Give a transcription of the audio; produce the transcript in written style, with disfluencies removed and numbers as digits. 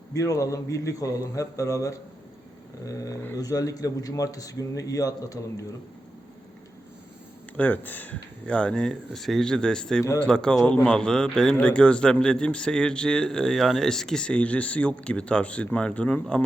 Bir olalım, birlik olalım hep beraber. Özellikle bu cumartesi gününü iyi atlatalım diyorum. Evet, yani seyirci desteği mutlaka çok olmalı. Benim de gözlemlediğim seyirci, yani eski seyircisi yok gibi Tarsus İdman Yurdu'nun ama.